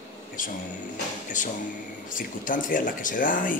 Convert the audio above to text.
Que son circunstancias las que se dan.